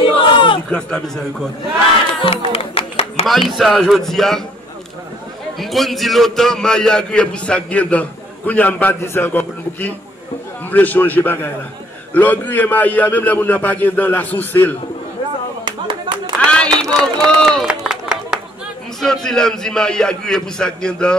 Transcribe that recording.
Di gras la mizèrikòd. Mayi sa a jodi a, m konn di lontan mayi a griye pou sa k gen dan. Kounye a m pa di sa ankò, konn pouki? M vle chanje bagay la. Lè w griye mayi a, menm lè moun nan pa gen dan, l a souse l. Ayibobo! M santi lè m di mayi a griye pou sa k gen dan.